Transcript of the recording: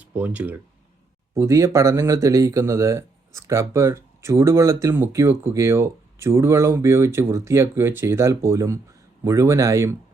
സ്പോഞ്ചുകൾ. പുതിയ പഠനങ്ങൾ തെളിയിക്കുന്നത് സ്ക്രബ്ബർ ചൂടുവെള്ളത്തിൽ മുക്കിവെക്കുകയോ ചൂടുവെള്ളം ഉപയോഗിച്ച് വൃത്തിയാക്കുകയോ ചെയ്താൽ പോലും മുഴുവനായും.